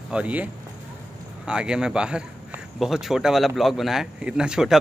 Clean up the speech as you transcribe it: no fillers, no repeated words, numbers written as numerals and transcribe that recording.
और ये आगे मैं बाहर, बहुत छोटा वाला ब्लॉग बनाया, इतना छोटा।